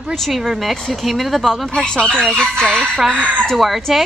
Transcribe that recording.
Retriever mix who came into the Baldwin Park shelter as a stray from Duarte.